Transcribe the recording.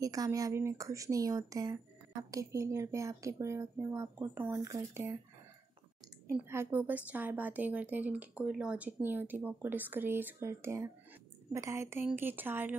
की कामयाबी में खुश नहीं होते हैं। आपके फेलियर पे, आपके बुरे वक्त में वो आपको टॉन्ट करते हैं। इनफैक्ट वो बस चार बातें करते हैं जिनकी कोई लॉजिक नहीं होती, वो आपको डिस्करेज करते हैं। But I think ये चार लोग।